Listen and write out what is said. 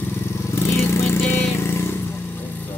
Kids went dead.